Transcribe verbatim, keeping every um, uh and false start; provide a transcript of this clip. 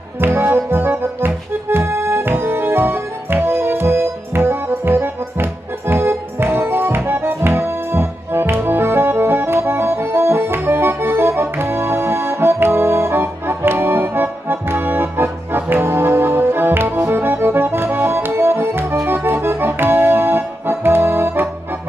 (no speech)